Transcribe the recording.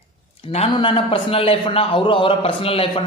ನಾನು ನನ್ನ ಪರ್ಸನಲ್ ಲೈಫನ್ನು, ಅವರು ಅವರ ಪರ್ಸನಲ್ ಲೈಫನ್ನು.